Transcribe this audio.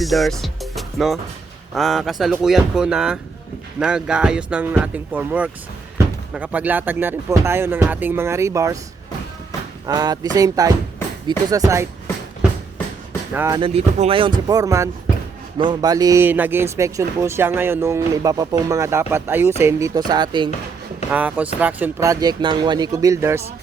Builders, no? Kasalukuyan po na nag-aayos ng ating formworks. Nakapaglatag na rin po tayo ng ating mga rebars. At the same time, dito sa site, na nandito po ngayon si Foreman, no? Bali, nag-inspection po siya ngayon nung iba pa pong mga dapat ayusin dito sa ating construction project ng Juanico Builders.